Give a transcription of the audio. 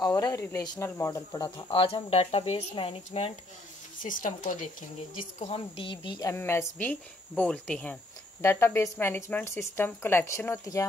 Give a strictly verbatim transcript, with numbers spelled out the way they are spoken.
और relational model पढ़ा था। आज हम database management system को देखेंगे, जिसको हम D B M S भी बोलते हैं। Database management system collection होती है।